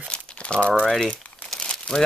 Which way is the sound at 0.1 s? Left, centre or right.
Left.